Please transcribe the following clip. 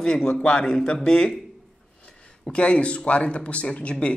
0,40B. O que é isso? 40% de B.